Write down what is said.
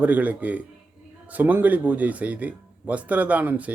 அவர்களுக்கு சுமங்கலி பூஜை செய்து வஸ்திரதானம்.